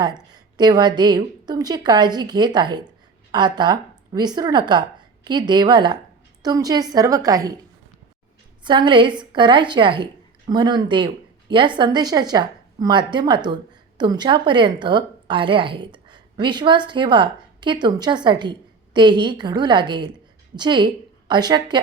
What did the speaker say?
तेव्हा देव तुमची काळजी घेत आहेत. आता विसरू नका की देवाला तुमचे सर्व काही चांगलेच करायचे आहे. म्हणून देव या संदेशाच्या माध्यमातून तुमच्यापर्यंत आले आहेत. विश्वास ठेवा की तुमच्यासाठी तेही घडू लागेल जे अशक्य.